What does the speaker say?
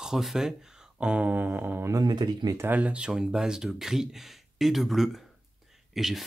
Refait en non-métallique métal sur une base de gris et de bleu. Et j'ai